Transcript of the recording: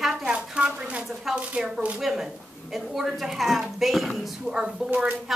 Have to have comprehensive health care for women in order to have babies who are born healthy.